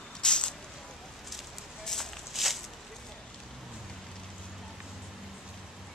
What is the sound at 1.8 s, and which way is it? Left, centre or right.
Walk, centre.